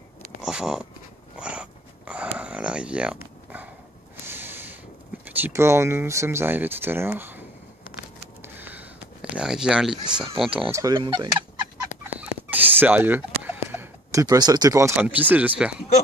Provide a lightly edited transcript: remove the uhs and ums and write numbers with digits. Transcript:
Enfin, voilà, la rivière. Le petit port où nous nous sommes arrivés tout à l'heure. La rivière Li serpentant entre les montagnes. T'es sérieux? T'es pas en train de pisser, j'espère.